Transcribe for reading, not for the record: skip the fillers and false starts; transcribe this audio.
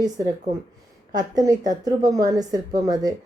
சிறக்கும். அத்தனை தத்ரூபமான சிற்பம் அது.